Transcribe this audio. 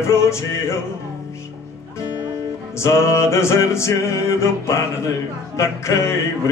Wróci już. Za dezercję do panny takiej.